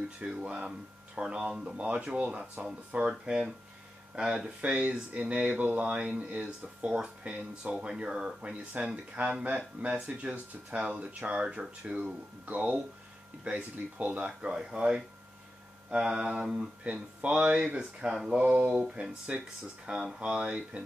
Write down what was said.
To turn on the module, that's on the third pin. The phase enable line is the fourth pin, so when you send the CAN messages to tell the charger to go, you basically pull that guy high. Pin 5 is CAN low, pin 6 is CAN high, pin